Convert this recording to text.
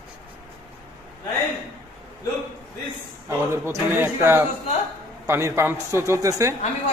আমাদের প্রথমে একটা পানির পাম্প চলতেছে।